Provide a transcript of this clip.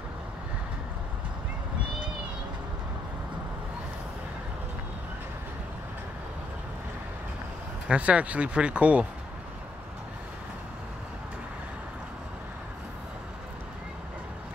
That's actually pretty cool.